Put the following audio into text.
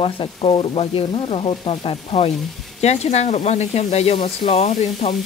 សាច់គោរបស់យើងនោះរហូតទាល់តែផុយ។ ចាឆ្នាំងរបស់នាងខ្ញុំដែលយកមកស្លរាងធំ។